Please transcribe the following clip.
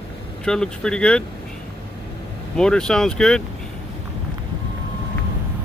Truck looks pretty good. Motor sounds good.